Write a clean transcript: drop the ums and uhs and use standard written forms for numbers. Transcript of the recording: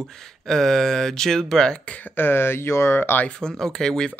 jailbreak your iPhone, okay, with